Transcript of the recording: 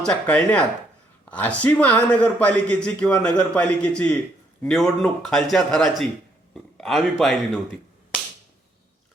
आमच्या कळण्यात अशी महानगरपालिकेची किंवा नगरपालिकेची निवडणूक खालच्या थराची आम्ही पाहिली नव्हती.